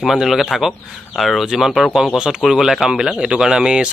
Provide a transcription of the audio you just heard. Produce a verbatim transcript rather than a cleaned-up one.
সিমান দিনলৈকে থাকক আৰু যিমান পাৰোঁ কম কষ্টত কৰিব লাগে কামবিলাক। এইটো কাৰণে আমি।